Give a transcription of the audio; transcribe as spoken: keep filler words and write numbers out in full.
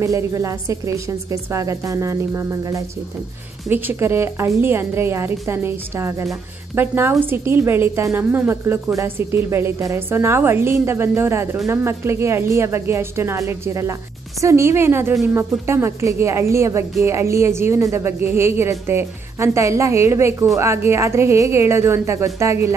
ಎಲ್ಲರಿಗೂ ಲಾಸ್ಯ ಕ್ರಿಯೇಷನ್ಸ್ಗೆ ಸ್ವಾಗತ. ನಾನು ನಿಮ್ಮ ಮಂಗಳ ಚೇತನ್. ವೀಕ್ಷಕರೇ, ಹಳ್ಳಿ ಅಂದರೆ ಯಾರಿಗೆ ತಾನೇ ಇಷ್ಟ ಆಗಲ್ಲ. ಬಟ್ ನಾವು ಸಿಟೀಲಿ ಬೆಳೀತಾ ನಮ್ಮ ಮಕ್ಕಳು ಕೂಡ ಸಿಟೀಲಿ ಬೆಳೀತಾರೆ. ಸೊ ನಾವು ಹಳ್ಳಿಯಿಂದ ಬಂದವರಾದರೂ ನಮ್ಮ ಮಕ್ಕಳಿಗೆ ಹಳ್ಳಿಯ ಬಗ್ಗೆ ಅಷ್ಟು ನಾಲೆಡ್ಜ್ ಇರಲ್ಲ. ಸೊ ನೀವೇನಾದರೂ ನಿಮ್ಮ ಪುಟ್ಟ ಮಕ್ಕಳಿಗೆ ಹಳ್ಳಿಯ ಬಗ್ಗೆ, ಹಳ್ಳಿಯ ಜೀವನದ ಬಗ್ಗೆ ಹೇಗಿರುತ್ತೆ ಅಂತ ಎಲ್ಲ ಹೇಳಬೇಕು, ಹಾಗೆ ಆದರೆ ಹೇಗೆ ಹೇಳೋದು ಅಂತ ಗೊತ್ತಾಗಿಲ್ಲ.